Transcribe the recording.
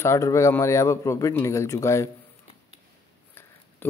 60 रुपये का हमारे यहाँ पर प्रॉफिट निकल चुका है। तो।